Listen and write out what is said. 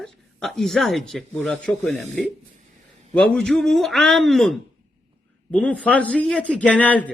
İzah edecek. Burada çok önemli. Ve vücubuhu ammun. Bunun farziyeti geneldir.